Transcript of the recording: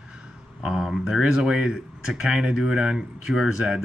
There is a way to kind of do it on QRZ.